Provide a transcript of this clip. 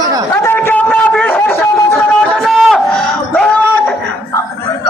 তাদেরকে আমরা বিশেষ সম্মাননা দেওয়ার জন্য ধন্যবাদ।